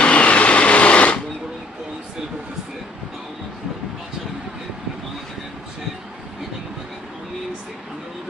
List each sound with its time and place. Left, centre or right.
0.0 s sewing machine: left